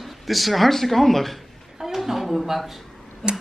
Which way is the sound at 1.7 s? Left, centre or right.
Centre.